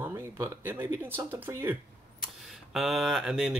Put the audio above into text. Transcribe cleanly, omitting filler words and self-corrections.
Me, but it may be doing something for you. And then the